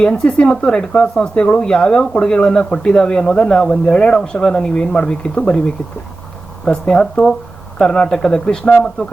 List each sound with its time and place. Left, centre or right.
0.0 s speech: centre
6.7 s speech: centre